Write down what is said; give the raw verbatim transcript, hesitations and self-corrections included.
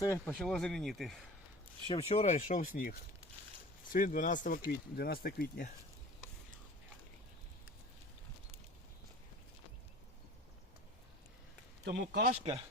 Це почало зеленіти. Ще вчора йшов сніг. Сьогодні дванадцяте квітня. дванадцяте квітня. Тому кашка.